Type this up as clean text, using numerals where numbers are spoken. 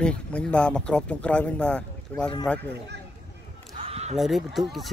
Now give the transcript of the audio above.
នេះមិញបាទមកក្របចុងក្រោយវិញបាទធ្វើបានសម្រេចបាទឥឡូវនេះបន្ទុក។